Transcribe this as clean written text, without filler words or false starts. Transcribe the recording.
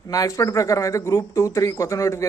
నా ఎక్స్పెక్ట్ ప్రకారం అయితే గ్రూప్ 2, 3 కొత్త నోటిఫికేషన్.